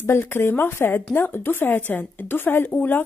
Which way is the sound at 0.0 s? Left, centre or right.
Left.